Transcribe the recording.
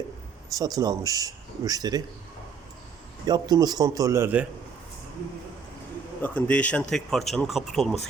Satın almış müşteri. Yaptığımız kontrollerde bakın, değişen tek parçanın kaput olması.